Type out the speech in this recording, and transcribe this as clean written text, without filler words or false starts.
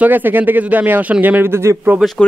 তো গাইস এখান থেকে যদি আমি অ্যানিমেশন গেমের ভিতরে যদি প্রবেশ করি।